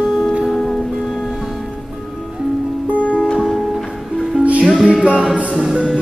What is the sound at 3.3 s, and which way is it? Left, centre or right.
Music, centre.